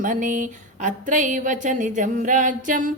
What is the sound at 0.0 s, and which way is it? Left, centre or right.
Speech, right.